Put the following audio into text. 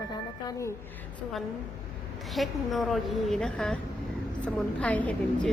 นะคะแล้วก็นี่สวน เทคโนโลยีนะคะ สมุนไพรเห็ดหลินจือ